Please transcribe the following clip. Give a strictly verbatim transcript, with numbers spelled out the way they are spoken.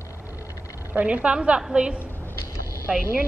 Turn your thumbs up, please. Tighten your